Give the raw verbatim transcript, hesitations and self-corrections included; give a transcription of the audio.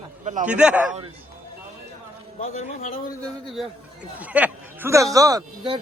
কি দে? সুদর্শন।